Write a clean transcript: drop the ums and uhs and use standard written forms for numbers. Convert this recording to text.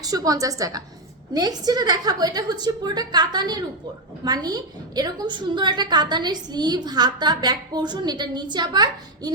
150 টাকা। নেক্সট যেটা দেখাবো এটা হচ্ছে পুরোটা কাতানের উপর, মানে এরকম সুন্দর একটা কাতানের স্লিভ, হাতা, ব্যাক পোর্শন, এটা নিচে আবার।